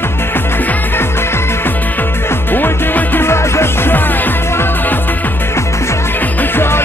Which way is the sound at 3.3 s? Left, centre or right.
Left.